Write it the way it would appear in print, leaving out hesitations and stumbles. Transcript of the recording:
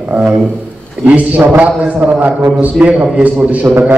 Есть еще обратная сторона, кроме успехов, есть вот еще такая.